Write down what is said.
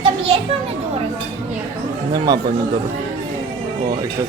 Там есть помидоры? Нема помідорів. О, яка.